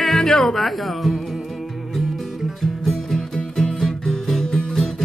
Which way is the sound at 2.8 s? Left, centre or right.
Centre.